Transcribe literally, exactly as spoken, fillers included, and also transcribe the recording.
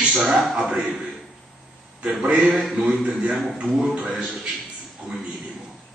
Ci sarà a breve. Per breve noi intendiamo due o tre esercizi, come minimo.